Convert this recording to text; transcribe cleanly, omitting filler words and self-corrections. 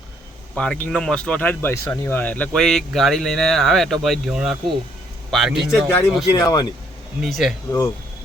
પાર્કિંગનો મસલો થાય જ ભાઈ શનિવારે, એટલે કોઈ ગાડી લઈને આવે તો ભાઈ ધ્યાન રાખવું પાર્કિંગ. નીચે જ ગાડી મૂકીને આવવાની. નીચે. ઓ.